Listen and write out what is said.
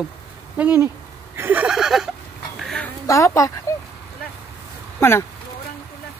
Yang ini. Apa? Mana?